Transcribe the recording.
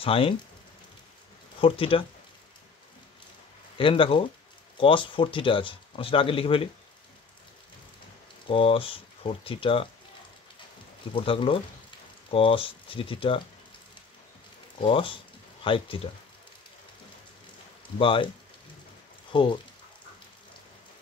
Sine four theta. এখানে দেখো, cos four theta আছে, আমরা সেটা আগে লিখে ফেলি। Cos four theta কী পড়ে থাকলো? Cos three theta cos five theta by four।